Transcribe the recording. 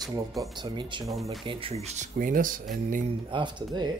That's all I've got to mention on the gantry squareness, and then after that